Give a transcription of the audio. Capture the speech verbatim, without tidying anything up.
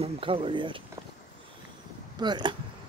Color yet. But.